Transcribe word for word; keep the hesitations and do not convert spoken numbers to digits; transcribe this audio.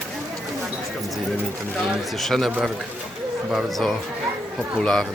Między innymi ten w dzielnicy Schöneberg, bardzo popularny.